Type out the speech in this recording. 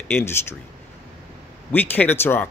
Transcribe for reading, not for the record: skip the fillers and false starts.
Industry. We cater to our